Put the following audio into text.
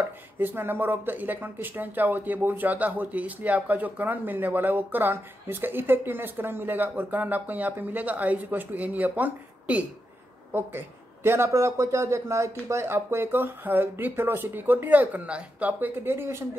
इसमें number of the electron की strength क्या होती है, बहुत ज़्यादा होती है, इसलिए आपका जो करंट मिलने वाला है वो करंट इसका इफेक्टिवनेस करंट मिलेगा और करंट आपको यहाँ पे मिलेगा I is equal to NE upon T। Okay, then आपको क्या देखना है कि भाई आपको एक ड्रिफ्ट वेलोसिटी को डिराइव करना है, तो आपको एक डेरिवेशन।